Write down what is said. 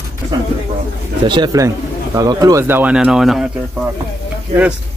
So Chef Leng, I go close that one now. Yes.